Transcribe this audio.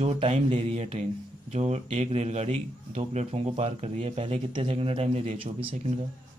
जो टाइम ले रही है ट्रेन, जो एक रेलगाड़ी दो प्लेटफॉर्म को पार कर रही है, पहले कितने सेकंड का टाइम ले रही है, 24 सेकंड का।